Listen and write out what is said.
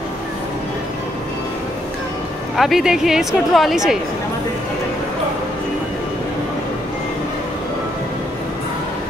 अभी देखिए इसको ट्रॉली चाहिए।